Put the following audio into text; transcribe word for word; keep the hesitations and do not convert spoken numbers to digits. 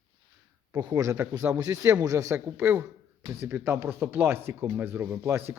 Похоже, таку саму систему, вже все купив. В принципі, там просто пластиком ми зробимо. Пластик.